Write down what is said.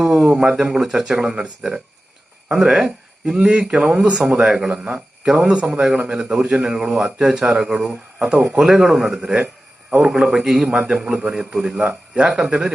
ಮಾಧ್ಯಮಗಳು ಚರ್ಚೆಗಳನ್ನು ನಡೆಸಿದ್ದಾರೆ. ಅಂದ್ರೆ ಇಲ್ಲಿ ಕೆಲವೊಂದು ಸಮುದಾಯಗಳ ಮೇಲೆ ದೌರ್ಜನ್ಯಗಳು, ಅತ್ಯಾಚಾರಗಳು ಅಥವಾ ಕೊಲೆಗಳು ನಡೆದರೆ ಅವರುಗಳ ಬಗ್ಗೆ ಈ ಮಾಧ್ಯಮಗಳು ಧ್ವನಿ ಎತ್ತುವುದಿಲ್ಲ. ಯಾಕಂತ ಹೇಳಿದ್ರೆ.